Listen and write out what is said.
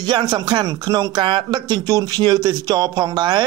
យ៉ាងសំខាន់ក្នុងការដឹកជញ្ជូនភ្ញៀវទេសចរផងដែរ។